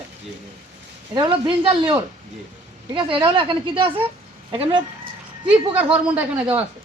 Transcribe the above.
এটা হলো ব্রিঞ্জাল লেওর, ঠিক আছে। এটা হলো এখানে কি দেওয়া আছে, এখানে কি প্রকার হরমোনটা এখানে দেওয়া আছে।